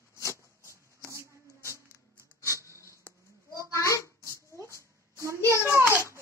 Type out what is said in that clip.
वो कहाँ है? मम्मी।